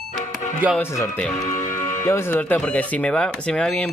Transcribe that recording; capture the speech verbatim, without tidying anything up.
Yo hago ese sorteo. Yo hago ese sorteo porque si me va, si me va bien.